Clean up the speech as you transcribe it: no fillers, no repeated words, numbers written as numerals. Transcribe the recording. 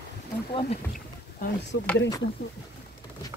Ang kuan. Ang soft drinks na to.